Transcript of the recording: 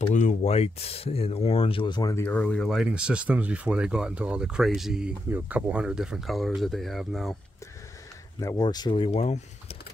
Blue, white, and orange. It was one of the earlier lighting systems before they got into all the crazy, couple hundred different colors that they have now. And that works really well.